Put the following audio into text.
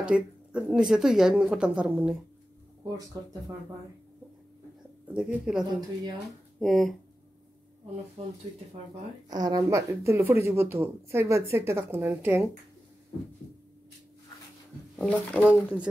মাটির নিচে তো ইয়া আমি করতাম পারমু নে। কোর্স করতে পারবা। দেখি কিলা। থইয়া। হ্যাঁ। অন্য ফোন থইতে পারবা। আর আমার তুলে পড়ে যাব তো, সাইড বাই সাইডটা থাকতো না, ট্যাং। আল্লাহ, আল্লাহ।